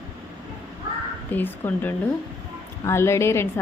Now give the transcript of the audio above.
తీసుకుంటుండు. Already 2.